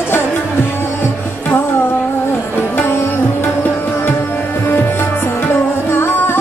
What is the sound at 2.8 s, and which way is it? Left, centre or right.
Sitar, left.